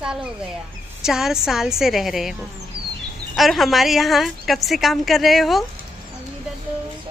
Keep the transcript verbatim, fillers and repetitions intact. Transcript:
साल हो गया. चार साल से रह रहे हो और हमारे यहाँ कब से काम कर रहे हो? अभी इधर तो.